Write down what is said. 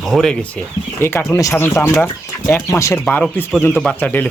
ভরে গেছে। এই কার্টুনে সাধারণত আমরা এক মাসের 12 পিস পর্যন্ত বাচ্চা।